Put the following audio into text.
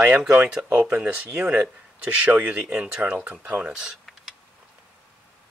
I am going to open this unit to show you the internal components.